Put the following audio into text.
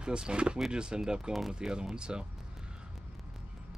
This one. We just end up going with the other one, so.